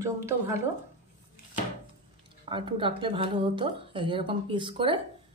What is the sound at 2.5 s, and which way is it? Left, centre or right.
A woman's voice, centre.